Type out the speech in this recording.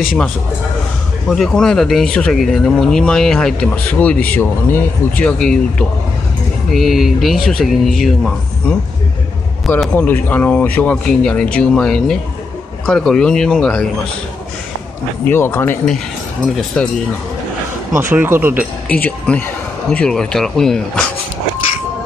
します。これで、この間電子書籍でね、もう2万円入ってます。すごいでしょうね。内訳言うと。電子書籍20万。から今度、奨学金じゃね、10万円ね。かれこれ40万ぐらい入ります。要は金ね。お姉ちゃんスタイルいいな。まあそういうことで、以上ね。後ろからしたら、うん。